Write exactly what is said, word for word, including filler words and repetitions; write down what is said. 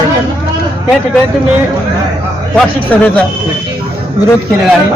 त्या ठिकाणी तुम्ही वार्षिक सभेचा विरोध केलेला आहे.